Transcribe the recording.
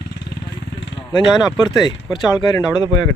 എന്നാൽ ഞാൻ അപ്പുറത്തേ കുറച്ച് ആൾക്കാരുണ്ട്, അവിടെ നിന്ന് പോയാൽ.